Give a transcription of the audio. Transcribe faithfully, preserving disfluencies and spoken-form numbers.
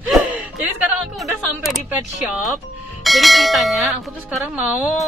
Jadi sekarang aku udah sampai di pet shop. Jadi ceritanya aku tuh sekarang mau